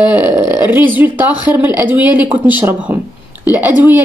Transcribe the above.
ال résultat خير من الأدوية اللي كنت نشربهم. الأدوية.